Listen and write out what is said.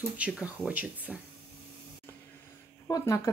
Супчика хочется. Вот на.